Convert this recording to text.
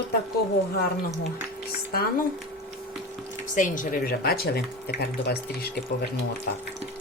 Такого гарного стану. Все інше ви вже бачили. Тепер до вас трішки поверну отак.